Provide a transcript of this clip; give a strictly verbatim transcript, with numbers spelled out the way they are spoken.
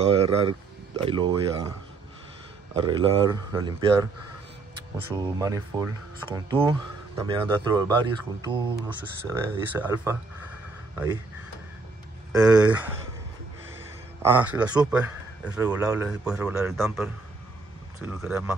Voy a agarrar, ahí lo voy a arreglar, a limpiar con su manifold Skunk dos. También anda throttle body Skunk dos, no sé si se ve, dice Alfa ahí. Eh, ah, sí, la suspe es regulable, puedes regular el damper si lo querés más.